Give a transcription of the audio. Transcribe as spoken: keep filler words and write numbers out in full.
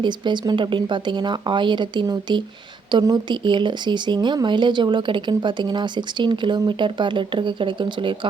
Displacement அப்படின்னு பார்த்தீங்கன்னா ஆயிரத்தி நூற்றி தொண்ணூற்றி ஏழு சிசிங்க. மைலேஜ் எவ்வளோ கிடைக்குன்னு பார்த்தீங்கன்னா sixteen kilometre per லிட்டருக்கு கிடைக்கும்னு சொல்லியிருக்காங்க.